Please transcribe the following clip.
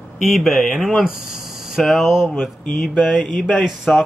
eBay. Anyone sell with eBay? eBay sucks.